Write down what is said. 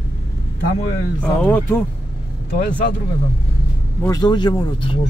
Tamo je zadruga. A ovo tu? To je zadruga tamo. Možda uđemo unutra.